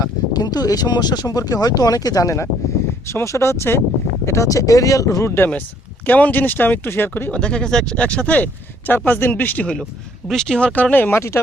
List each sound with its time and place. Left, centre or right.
0.0 s speech: left
6.1 s speech: left
7.3 s speech: centre
10.2 s speech: centre
10.7 s speech: centre